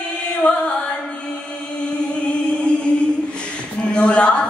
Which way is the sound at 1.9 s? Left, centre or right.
Left.